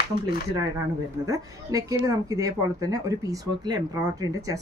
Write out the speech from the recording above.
Plated ആയിട്ടാണ് വരുന്നത്. നെക്കിൽ നമുക്ക് ഇതേപോലെ തന്നെ ഒരു പീസ് വർക്കിൽ എംബ്രോയിഡറി ഉണ്ട്. ചെസ്റ്റ്.